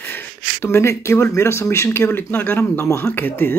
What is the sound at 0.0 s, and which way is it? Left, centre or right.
Speech, left.